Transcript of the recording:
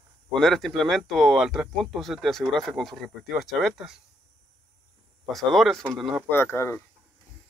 Poner este implemento al 3 puntos es de asegurarse con sus respectivas chavetas, pasadores donde no se pueda caer.